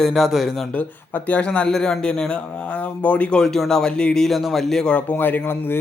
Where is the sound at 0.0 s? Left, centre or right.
Centre.